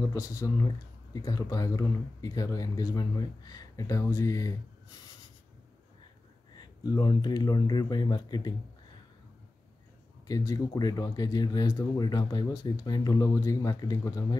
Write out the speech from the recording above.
Procession ନୁହେଁ କି କାହାର ବାହାଘର ନୁହେଁ କି କାହାର ଏନଗେଜମେଣ୍ଟ ନୁହେଁ। ଏଟା ହଉଛି ଲଣ୍ଡ୍ରି ପାଇଁ ମାର୍କେଟିଂ। କେଜିକୁ 20 ଟଙ୍କା, କେଜି ଡ୍ରେସ୍ ଦେବ, 20 ଟଙ୍କା ପାଇବ। ସେଇଥିପାଇଁ ଢୋଲ ବଜେଇକି ମାର୍କେଟିଂ କରୁଛନ୍ତି। ଭାଇ।